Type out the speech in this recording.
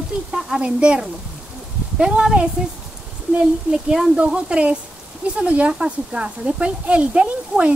Autopista a venderlo. Pero a veces le quedan dos o tres y se lo lleva para su casa. Después el delincuente.